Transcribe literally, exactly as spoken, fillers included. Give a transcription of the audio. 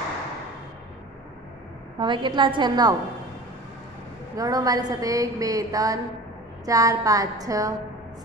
હવે કેટલા છે? નવ. ગણો મારી સાથે, એક, બે, ત્રણ, ચાર, પાંચ, છ.